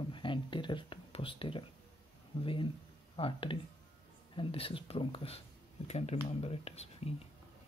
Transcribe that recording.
From anterior to posterior, vein, artery, and this is bronchus. You can remember it as V.